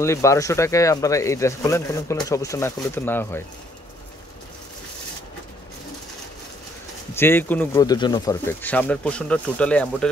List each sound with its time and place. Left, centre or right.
0.0 s speech: centre
7.2 s speech: centre